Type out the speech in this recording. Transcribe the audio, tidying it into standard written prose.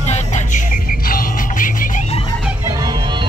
Touch.